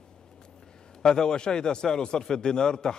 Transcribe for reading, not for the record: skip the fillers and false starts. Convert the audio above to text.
هذا وشهد سعر صرف الدينار.